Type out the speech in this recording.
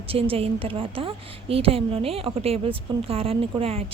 Change అయిన తర్వాత ఈ టైంలోనే 1 టేబుల్ స్పూన్ కారాన్ని కూడా యాడ్.